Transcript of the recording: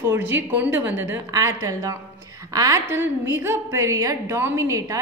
4G கொண்டு வந்தது Airtel தான். ஏர்டெல் மிகப்பெரிய டாமினேட்டாக.